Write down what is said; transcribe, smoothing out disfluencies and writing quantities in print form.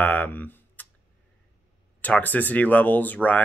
Toxicity levels rise.